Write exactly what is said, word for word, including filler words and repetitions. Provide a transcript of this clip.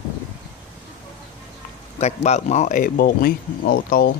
កាច់បើកមក A បូកនេះ auto។